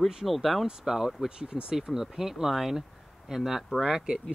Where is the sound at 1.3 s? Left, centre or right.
Right.